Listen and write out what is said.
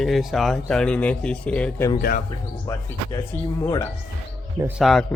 શાહ તાણી નાખી છે, કેમ કે આપણે ઊભા થઈ ગયા છીએ મોડા ને શાક.